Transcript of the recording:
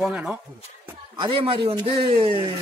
வாங்கணும். அதே மாதிரி வந்து.